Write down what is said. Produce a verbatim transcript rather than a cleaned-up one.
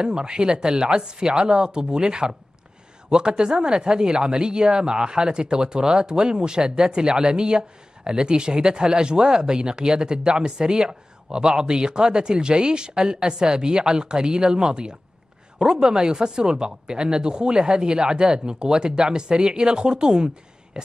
مرحلة العزف على طبول الحرب. وقد تزامنت هذه العملية مع حالة التوترات والمشادات الإعلامية التي شهدتها الأجواء بين قيادة الدعم السريع وبعض قادة الجيش الأسابيع القليلة الماضية. ربما يفسر البعض بأن دخول هذه الأعداد من قوات الدعم السريع إلى الخرطوم.